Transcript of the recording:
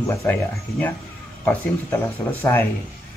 Buat saya. Akhirnya Qasim setelah selesai.